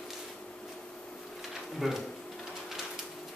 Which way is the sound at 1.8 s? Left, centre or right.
Centre.